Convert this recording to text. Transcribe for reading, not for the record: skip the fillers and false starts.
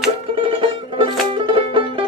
(no speech)